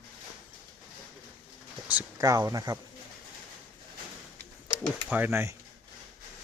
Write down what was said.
69 นะครับ อุภายใน